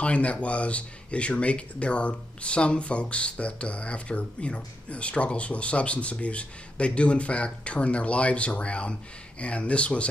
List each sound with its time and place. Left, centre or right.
0.0 s speech: left